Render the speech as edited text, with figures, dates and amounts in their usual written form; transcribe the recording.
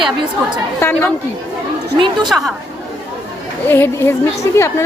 Abuse করছেন। তার নাম কি? মিন্টু সাহা। হেডমিস্ট্রি কি আপনারা?